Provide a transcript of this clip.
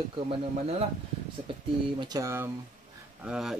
Ke mana-mana lah, seperti macam.